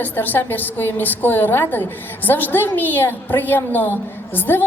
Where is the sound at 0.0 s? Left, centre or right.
Left.